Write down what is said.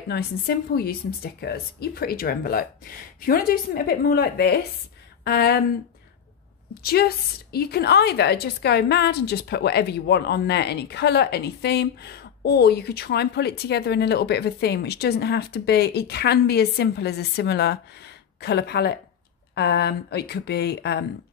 Nice and simple, use some stickers. You prettied your envelope. If you want to do something a bit more like this, you can either just go mad and just put whatever you want on there, any colour, any theme, or you could try and pull it together in a little bit of a theme, which doesn't have to be, it can be as simple as a similar colour palette. Or it could be